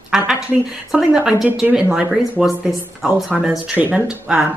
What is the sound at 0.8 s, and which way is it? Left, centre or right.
Speech, centre.